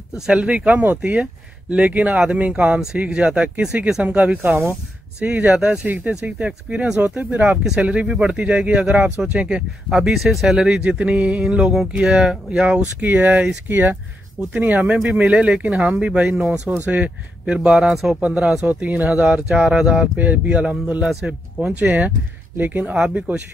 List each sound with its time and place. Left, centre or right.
0.3 s speech: centre
17.7 s speech: centre
18.2 s speech: centre
18.7 s speech: right